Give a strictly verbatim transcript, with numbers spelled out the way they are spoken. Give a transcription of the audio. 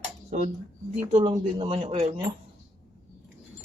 So, dito lang din naman yung oil niya.